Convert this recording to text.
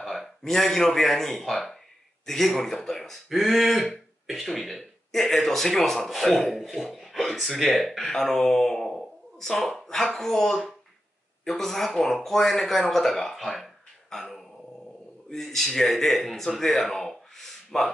宮城野部屋に出稽古に行ったことあります。一人で？関本さんと二人で。すげえ。その白鵬、横綱白鵬の後援会の方が、知り合いで、それでまあ。